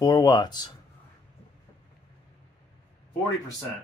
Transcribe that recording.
4 watts. 40%.